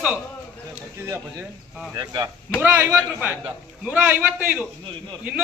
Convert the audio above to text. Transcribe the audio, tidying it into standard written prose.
150 ರೂಪಾಯಿ, 155, 200.